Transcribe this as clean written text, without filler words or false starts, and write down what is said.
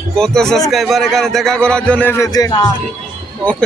কত সাবস্ক্রাইবার এখানে দেখা করার জন্য এসেছে।